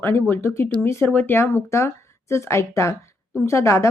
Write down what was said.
आणि बोलतो की तुम्ही सर्व त्या मुक्ताचंच ऐकता, तुमचा दादा.